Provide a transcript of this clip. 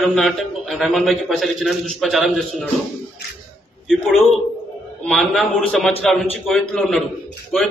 అంటే రెహమాన్ భాయ్కి పైసలు ఇచ్చిన దుష్ప్రచారం చేస్తున్నాడు. ఇప్పుడు మా అన్న 3 సంవత్సరాల నుంచి కువైట్లో ఉన్నాడు. కువైట్.